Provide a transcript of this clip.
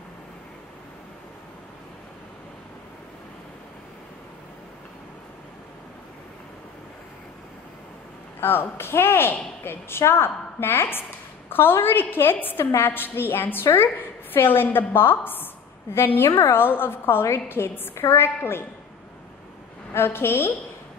Okay, good job. Next, color the kids to match the answer. Fill in the box, the numeral of colored kids correctly. Okay.